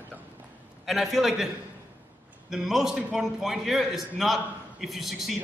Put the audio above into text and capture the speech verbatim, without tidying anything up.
And I feel like the, the most important point here is not if you succeed.